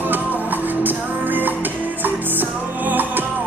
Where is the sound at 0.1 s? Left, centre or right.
Right.